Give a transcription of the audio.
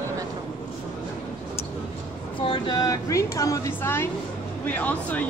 For the green camo design, we also